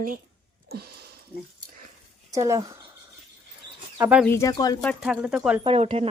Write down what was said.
চলো, আবার ভিজা কলপাট থাকলে তো কলপারে ওঠে না।